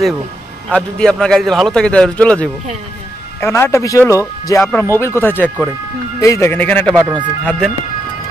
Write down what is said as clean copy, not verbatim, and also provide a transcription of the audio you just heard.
আর যদি আপনার গাড়িতে ভালো থাকে তাহলে চলে যাবো। এখন আরেকটা বিষয় হলো যে আপনার মোবিল কোথায় চেক করে, এই দেখেন এখানে একটা বাটন আছে, হাত দেন।